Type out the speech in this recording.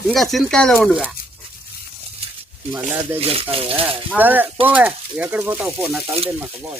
ఇంకా చింతకాయలో ఉండువా? మళ్ళీ అదే చెప్తావా? సరే పోవా, ఎక్కడ పోతావు పో, నా తల తిన్నాక పో.